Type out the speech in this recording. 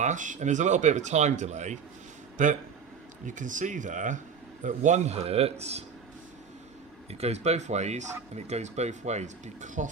And there's a little bit of a time delay, but you can see there at 1 hertz, it goes both ways and it goes both ways because